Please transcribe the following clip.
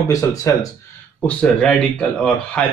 Basal cells उससे radical और।